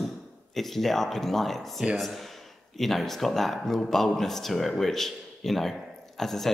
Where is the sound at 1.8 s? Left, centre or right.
Right.